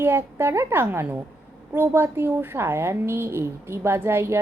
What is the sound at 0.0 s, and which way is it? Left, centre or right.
A woman's voice, right.